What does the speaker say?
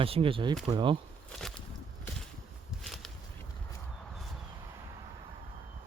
심겨져 있고요.